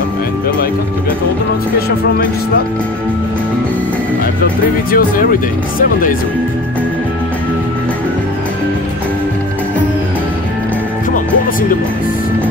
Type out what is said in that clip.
And bell icon to get all the notification from MG Slot. I upload 3 videos every day, 7 days a week. Come on, bonus in the bonus.